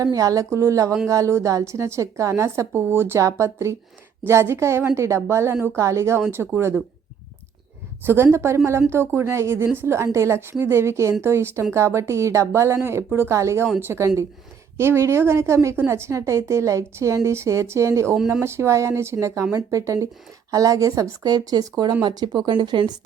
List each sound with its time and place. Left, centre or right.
0.0 s a woman's voice: right
6.2 s a woman's voice: right
8.0 s a woman's voice: right
22.0 s speech: right